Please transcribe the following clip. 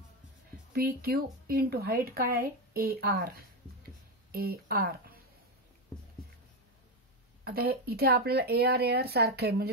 PQ into height काय आहे? AR, AR. आता हे इथे आपल्याला AR AR सारखं आहे, म्हणजे.